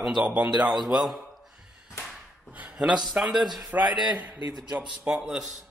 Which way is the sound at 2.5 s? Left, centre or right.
Right.